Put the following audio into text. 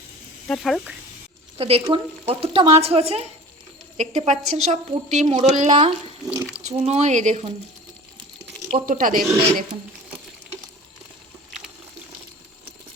তার ফারুক। তো দেখুন কতটা মাছ হয়েছে, দেখতে পাচ্ছেন সব পুঁটি, মোরল্লা, চুনো। এই দেখুন কতটা, দেখুন এই দেখুন।